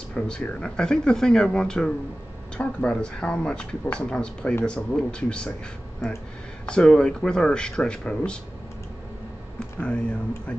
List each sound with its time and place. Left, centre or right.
0.1 s speech: centre
6.6 s speech: centre
9.6 s speech: centre